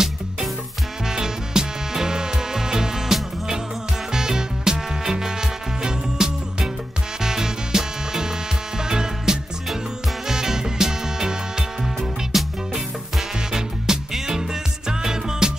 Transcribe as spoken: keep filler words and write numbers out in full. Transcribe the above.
Whoa, whoa, ooh, find the children in this time of.